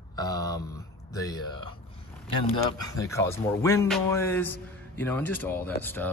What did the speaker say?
They cause more wind noise, you know, and just all that stuff.